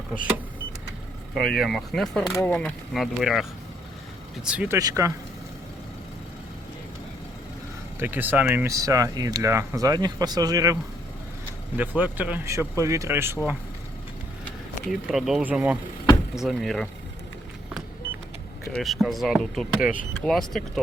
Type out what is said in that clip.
Також в проємах не фарбовано, на дверях підсвіточка. Такі самі місця і для задніх пасажирів, дефлектори, щоб повітря йшло. І продовжимо заміри. Кришка ззаду тут теж пластик.